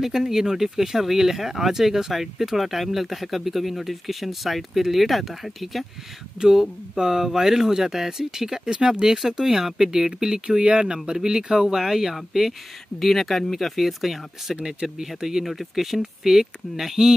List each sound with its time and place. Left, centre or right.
0.0 s speech: centre
6.4 s speech: right
10.6 s speech: right
11.1 s speech: right
13.0 s speech: centre